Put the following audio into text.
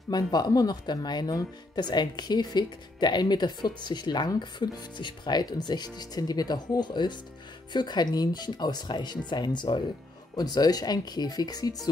Man war immer noch der Meinung, dass ein Käfig, der 1,40 Meter lang, 50 breit und 60 cm hoch ist, für Kaninchen ausreichend sein soll. Und solch ein Käfig sieht so